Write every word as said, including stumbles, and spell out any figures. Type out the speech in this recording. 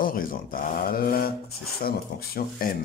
Horizontale, c'est ça ma fonction M.